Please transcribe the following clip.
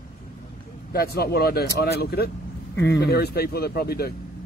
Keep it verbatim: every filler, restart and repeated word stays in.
That's not what I do. I don't look at it, but there is people that probably do.